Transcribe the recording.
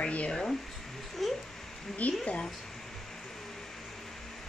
Are you? Gita.